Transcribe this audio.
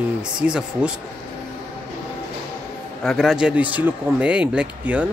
Cinza fosco. A grade é do estilo Colmeia em black piano.